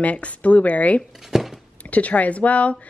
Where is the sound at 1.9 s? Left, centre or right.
Left.